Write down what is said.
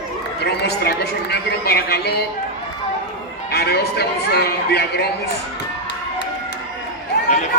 Δρόμος 300 μέτρων, παρακαλώ, αραιώστε από τους διαδρόμους.